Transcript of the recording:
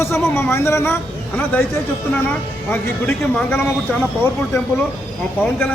కోసము మా మహేంద్ర అన్న దయచేసి చెప్తున్నానా, మాకు ఈ గుడికి మాంకాలమ్మ గుడి చాలా పవర్ఫుల్ టెంపుల్. మా పవన్ కళ్యాణ్.